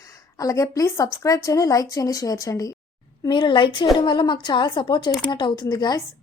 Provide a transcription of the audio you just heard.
అలాగే please subscribe చేయండి, like చేయండి, షేర్ చేయండి. మీరు లైక్ చేయడం వల్ల మాకు చాలా సపోర్ట్ చేసినట్టు అవుతుంది గాయ్స్.